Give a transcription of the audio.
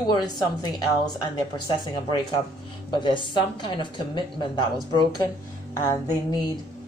Were in something else and they're processing a breakup, but there's some kind of commitment that was broken and they need